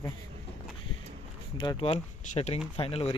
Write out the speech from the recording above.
Dot wall shuttering final हो रही।